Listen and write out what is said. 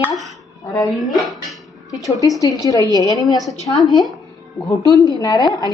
रवीने, ही छोटी स्टीलची रई आहे, याने मी असं छान हे घोटून घेणार आहे. आणि